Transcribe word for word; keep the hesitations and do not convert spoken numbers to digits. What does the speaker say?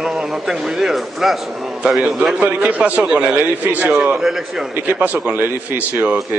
No, no tengo idea del plazo. No. Está bien, doctor, ¿y qué pasó con el edificio? ¿Y qué pasó con el edificio que